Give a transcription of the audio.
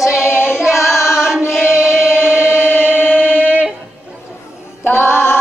Селяни. Та.